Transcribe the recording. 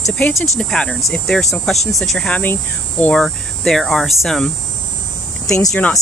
To pay attention to patterns. If there are some questions that you're having, or there are some things you're not